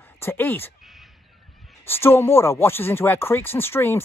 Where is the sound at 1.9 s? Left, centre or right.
Left.